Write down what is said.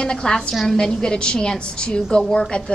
In the classroom, then you get a chance to go work at the